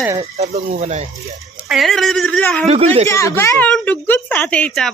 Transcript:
सब लोग मुंह बनाए हैं। हम तो जाबे, हम डुग्गू के साथ ही जाबे।